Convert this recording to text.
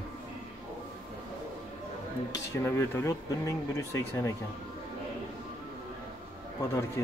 Kichkina vertolyot 1180 ekan. Подарки.